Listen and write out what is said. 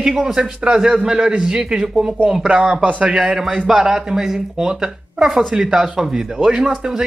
Aqui, como sempre, te trazer as melhores dicas de como comprar uma passagem aérea mais barata e mais em conta para facilitar a sua vida. Hoje nós temos aí